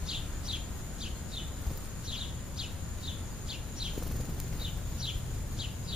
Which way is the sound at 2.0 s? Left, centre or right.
Centre.